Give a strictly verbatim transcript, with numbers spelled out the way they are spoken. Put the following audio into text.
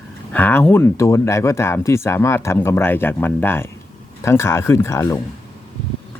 หาหุ้นตัวใดก็ตามที่สามารถทำกำไรจากมันได้ ทั้งขาขึ้นขาลง